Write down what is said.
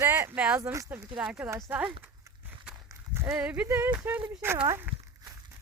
De beyazlamış tabii ki de arkadaşlar. Bir de şöyle bir şey var.